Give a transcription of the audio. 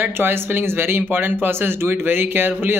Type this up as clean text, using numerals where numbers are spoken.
Choice filling is very important process, do it very carefully.